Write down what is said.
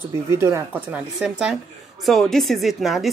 To be videoing and cutting at the same time. So this is it now. This